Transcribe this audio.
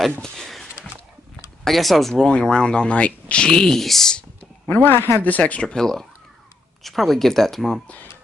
I guess I was rolling around all night. Jeez. Wonder why I have this extra pillow. Should probably give that to Mom.